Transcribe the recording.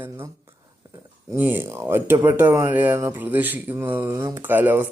എന്നും ഒറ്റപ്പെട്ട മഴയാണ് പ്രതീക്ഷിക്കുന്നതെന്നും കാലാവസ്ഥ.